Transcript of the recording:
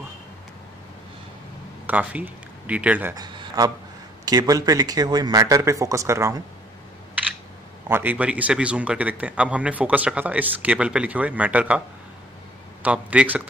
काफ़ी डिटेल्ड है। अब केबल पे लिखे हुए मैटर पे फोकस कर रहा हूँ और एक बार इसे भी जूम करके देखते हैं। अब हमने फोकस रखा था इस केबल पे लिखे हुए मैटर का, तो आप देख सकते।